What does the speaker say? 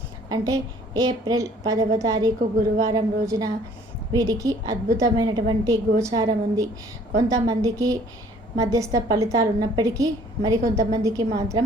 అంటే ఏప్రిల్ 10వ తారీఖు గురువారం రోజున వీరికి అద్భుతమైనటువంటి గోచారం ఉంది. కొంతమందికి మధ్యస్థ ఫలితాలు ఉన్నప్పటికీ మరికొంతమందికి మాత్రం.